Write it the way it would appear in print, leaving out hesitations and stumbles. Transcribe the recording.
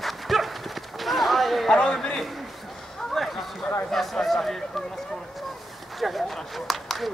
Арона, бери.